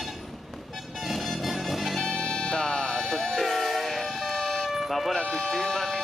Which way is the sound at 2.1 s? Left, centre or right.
Centre.